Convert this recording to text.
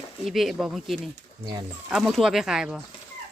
อีเบะบอกเมื่อกี้นี่ แม่น เอาหมกทั่วไปขายบ่?